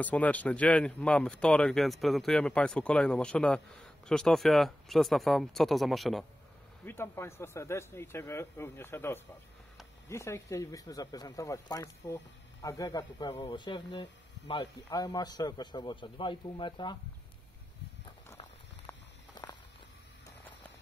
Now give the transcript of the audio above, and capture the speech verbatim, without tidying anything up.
Słoneczny dzień, mamy wtorek, więc prezentujemy Państwu kolejną maszynę. Krzysztofie, przedstaw nam, co to za maszyna. Witam Państwa serdecznie i Ciebie również, Radosław. Dzisiaj chcielibyśmy zaprezentować Państwu agregat uprawowo-siewny marki Armasz, szerokość robocza dwa i pół metra.